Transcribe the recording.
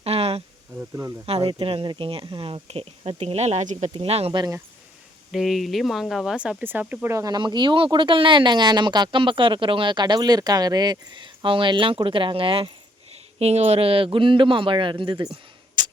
ஆ. அதை எடுத்துன்னு வந்தேன். அதை எடுத்துன்னு வந்திருக்கீங்க. ஆ, ஓகே. பார்த்தீங்களா லாஜிக் பார்த்தீங்களா? அங்கே பாருங்கள், டெய்லி மாங்காவாக சாப்பிட்டு சாப்பிட்டு போடுவாங்க. நமக்கு இவங்க கொடுக்கலனா என்னங்க, நமக்கு அக்கம் பக்கம் இருக்கிறவங்க கடவுள் இருக்காங்க, அவங்க எல்லாம் கொடுக்குறாங்க. இங்கே ஒரு குண்டு மாம்பழம் இருந்தது.